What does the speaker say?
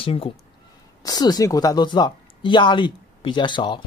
新股，次新股大家都知道，压力比较少。